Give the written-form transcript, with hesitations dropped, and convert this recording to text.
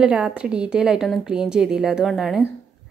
രാത്രി ഡീറ്റെയിൽ ആയിട്ടൊന്നും ക്ലീൻ ചെയ്തില്ല, അതുകൊണ്ടാണ്.